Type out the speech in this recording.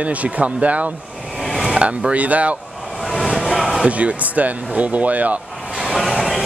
As you come down and breathe out as you extend all the way up.